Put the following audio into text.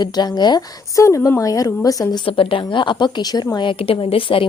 வந்துடுறாங்க. ஸோ நம்ம மாயா ரொம்ப சந்தோஷப்படுறாங்க. அப்போ கிஷோர் மாயா கிட்ட வந்து சரி.